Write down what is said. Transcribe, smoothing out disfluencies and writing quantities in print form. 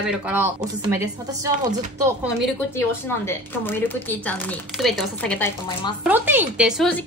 べるからおすすめです。私はもうずっとこのミルクティー推しなんで、今日もミルクティーちゃんに全てを捧げたいと思います。プロテインって正直